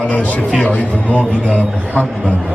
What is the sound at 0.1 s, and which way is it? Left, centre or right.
Speech, left.